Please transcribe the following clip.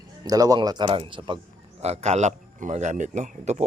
Dalawang lakaran sa pagkalap mga gamit, no? Ito po.